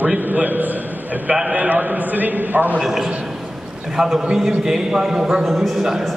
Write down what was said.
Brief glimpse at Batman Arkham City Armored Edition and how the Wii U GamePad will revolutionize.